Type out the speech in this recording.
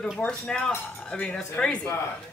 Divorce now? I mean, that's crazy.